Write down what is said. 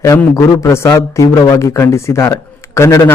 M Guruprasad ತೀವ್ರವಾಗಿ ಖಂಡಿಸಿದ್ದಾರೆ. ಕನ್ನಡ.